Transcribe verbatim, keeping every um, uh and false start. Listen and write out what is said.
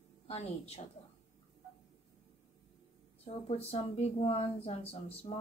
on each other. So we'll put some big ones and some small.